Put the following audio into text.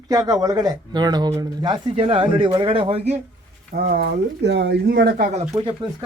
ಜಾಗ ಒಳಗಡೆ. ನೋಡೋಣ, ಹೋಗೋಣ. ಜಾಸ್ತಿ ಜನ ನೋಡಿ ಒಳಗಡೆ ಹೋಗಿ ಇದು ಮಾಡೋಕ್ಕಾಗಲ್ಲ, ಪೂಜೆ ಪುನಸ್ಕಾರ.